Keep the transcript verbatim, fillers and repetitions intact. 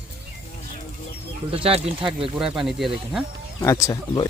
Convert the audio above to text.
ফুলটা চার দিন থাকবে, গোড়ায় পানি দিয়ে দেখেন। হ্যাঁ। আচ্ছা।